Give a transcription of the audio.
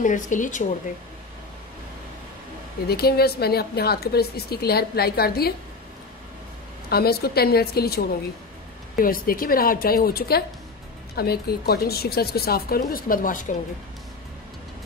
Minutes के लिए छोड़ दें। ये देखिए व्यूअर्स, मैंने अपने हाथ के ऊपर इसकी एक लहर अप्लाई कर दी है। अब मैं इसको 10 मिनट्स के लिए छोड़ूंगी। व्यूअर्स देखिए मेरा हाथ ड्राई हो चुका है। अब मैं कॉटन टिश्यू के साथ इसको साफ़ करूँगी, उसके बाद वॉश करूँगी।